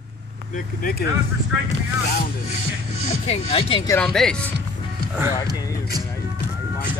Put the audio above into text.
Nick is sounded. I can't get on base. No, I can't either, man. I wind